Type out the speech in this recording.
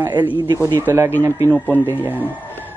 LED ko dito, lagi niyang pinupunde. Yan.